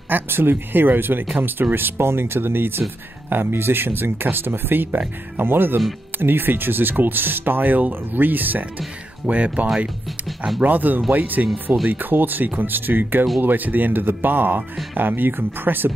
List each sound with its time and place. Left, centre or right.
0.1 s speech: right
9.3 s speech: right
10.6 s speech: right